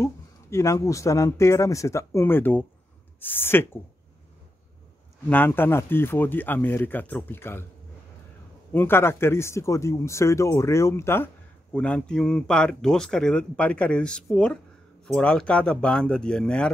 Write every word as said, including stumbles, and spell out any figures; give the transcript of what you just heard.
I nan gusta nan tera mester ta húmedo seku. Nan ta nativo di Amérika tropikal. Un karakterístiko di un pseudo-aureum ta ku nan tin un par, dos kareda, un par di kareda di spor, foral kada banda di e.